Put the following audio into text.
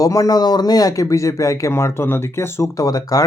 ಸೋಮಣ್ಣನವ್ರನ್ನೇ ಯಾಕೆ ಬಿಜೆಪಿ ಆಯ್ಕೆ ಮಾಡ್ತು ಅನ್ನೋದಕ್ಕೆ ಸೂಕ್ತವಾದ ಕಾರಣ.